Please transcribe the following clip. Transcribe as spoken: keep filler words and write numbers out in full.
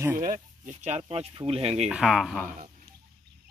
जो है ये चार पांच फूल हैंगे। हाँ हाँ।